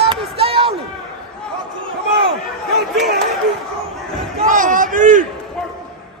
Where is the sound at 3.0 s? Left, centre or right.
Right.